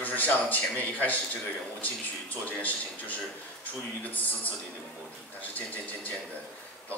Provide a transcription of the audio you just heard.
就是像前面一开始这个人物进去做这件事情，就是出于一个自私自利的一个目的，但是渐渐渐渐的，到。